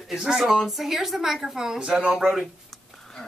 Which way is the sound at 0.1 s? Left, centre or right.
Centre.